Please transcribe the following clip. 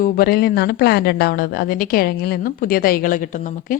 ട്യൂബറിൽ നിന്നാണ് പ്ലാന്റ് ഉണ്ടാവുന്നത്. അതിന്റെ കിഴങ്ങിൽ നിന്നും പുതിയ തൈകൾ കിട്ടും നമുക്ക്.